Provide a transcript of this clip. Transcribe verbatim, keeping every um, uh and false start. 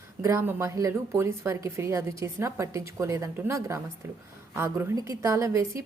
గ్రామ మహిళలు పోలీసు వారికి ఫిర్యాదు చేసినా పట్టించుకోలేదంటున్న గ్రామస్తులు. ఆ గృహిణికి తాళం వేసి.